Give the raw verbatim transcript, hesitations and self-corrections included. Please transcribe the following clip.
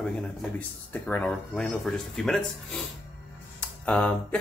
We're gonna maybe stick around Orlando for just a few minutes. Um, yeah.